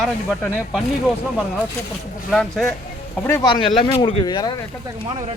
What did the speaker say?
Orange button, பன்னீர் ரோஸ்லாம் பாருங்கள், நல்லா super super plants. அப்படியே பாருங்கள், எல்லாமே உங்களுக்கு வேற எக்கச்சக்கமான.